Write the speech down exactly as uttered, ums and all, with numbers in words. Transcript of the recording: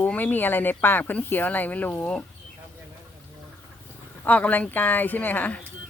ไม่มีอะไรในปากเพิ่นเคี้ยวอะไรไม่รู้ ออกกำลังกายใช่ไหมคะ?